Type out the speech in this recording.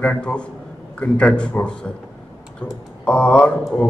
Of contact force है। तो are.